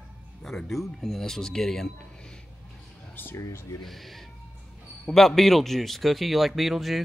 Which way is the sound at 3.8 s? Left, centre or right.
Centre.